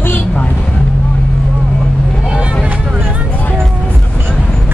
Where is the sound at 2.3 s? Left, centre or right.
Right.